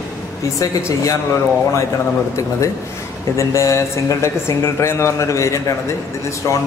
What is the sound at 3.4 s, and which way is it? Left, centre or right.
A man's voice, left.